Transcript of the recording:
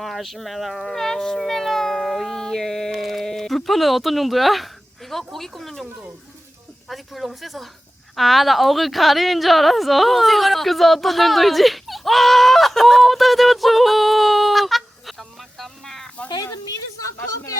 마시멜로. 마시멜로. 예. 불판은 어떤 용도야? 이거 고기 굽는 용도. 아직 불 너무 세서. 아, 나 어글 가리는 줄 알았어. 그래서 어떤 용도이지? 오, 다 되었죠. Hey, the meat is not cooked.